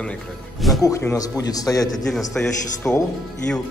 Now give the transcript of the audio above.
На экране. На кухне у нас будет стоять отдельно стоящий стол и